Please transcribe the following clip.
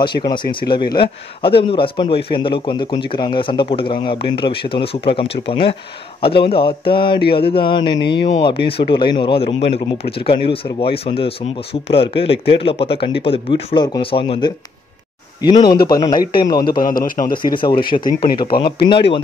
ராஷிகானா scenes இல்லவே இல்லை. அது வந்து ஒரு ஹஸ்பண்ட் ஒய்ஃப் எந்த அளவுக்கு வந்து கொஞ்சிக்கிறாங்க, சண்டை போட்டுக்கிறாங்க அப்படின்ற விஷயத்தை வந்து சூப்பராக காமிச்சிருப்பாங்க. அதில் வந்து அத்தாடி அதுதானே நீயும் அப்படின்னு சொல்லிட்டு ஒரு லைன் வரும். அது ரொம்ப எனக்கு ரொம்ப பிடிச்சிருக்கு. அனிருத் சார் வாய்ஸ் வந்து ரொம்ப சூப்பராக இருக்குது. லைக் தேட்டரில் பார்த்தா கண்டிப்பாக அது பியூட்டிஃபுல்லாக இருக்கும் அந்த சாங் வந்து. இன்னொன்று வந்து பார்த்தீங்கன்னா நைட் டைமில் வந்து பார்த்தீங்கன்னா தனுஷ்னா வந்து சீரியஸாக ஒரு விஷயம் திங்க் பண்ணிட்டு இருப்பாங்க. பின்னாடி வந்து